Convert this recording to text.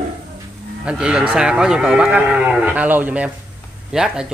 Anh chị gần xa có nhu cầu bắt á, alo giùm em. Giá tại.